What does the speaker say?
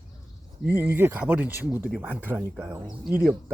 이게 가버린 친구들이 많더라니까요. 일이 없다.